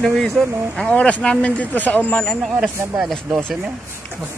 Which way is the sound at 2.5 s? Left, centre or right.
Centre.